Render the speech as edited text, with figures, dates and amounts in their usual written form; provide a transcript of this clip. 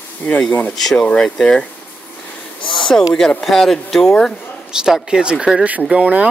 You know you want to chill right there. So we got a padded door, stop kids and critters from going out.